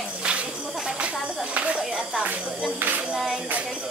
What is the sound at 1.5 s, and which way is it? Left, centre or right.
Music, right.